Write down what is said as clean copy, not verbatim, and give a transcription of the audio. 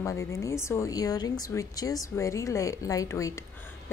ಬಂದಿದ್ದೀನಿ. So earrings which is very light weight.